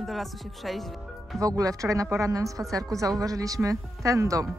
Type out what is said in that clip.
Do lasu się przejść. W ogóle wczoraj na porannym spacerku zauważyliśmy ten dom.